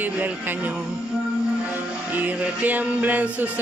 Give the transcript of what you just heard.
Del cañón y retiembla en sus.